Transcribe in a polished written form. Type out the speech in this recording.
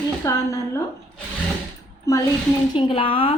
ఈ కార్నర్లో మళ్ళీ ఇటు నుంచి ఇంక.